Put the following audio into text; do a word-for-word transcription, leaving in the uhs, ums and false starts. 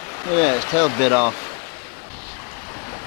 Look at that, his tail's bit off.